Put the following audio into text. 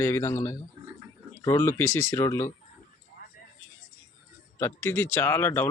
ఏ విధంగా ఉన్నాయో రోడ్లు, పిసిసి రోడ్లు, ప్రతిదీ చాలా డెవలప్.